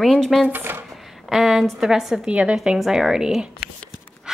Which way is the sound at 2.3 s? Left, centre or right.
Right.